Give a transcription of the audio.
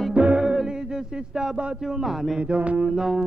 Girl is your sister, but your mommy don't know.